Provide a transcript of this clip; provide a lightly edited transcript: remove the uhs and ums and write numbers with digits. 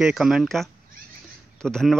Comment का। तो धन्यवाद।